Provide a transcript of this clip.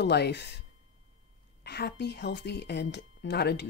Life happy, healthy, and not a